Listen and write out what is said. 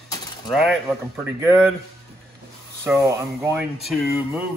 Right, looking pretty good. So I'm going to move